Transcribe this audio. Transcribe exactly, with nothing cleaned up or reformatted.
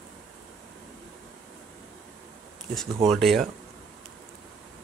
Just ഒന്ന് hold ചെയ്യുക.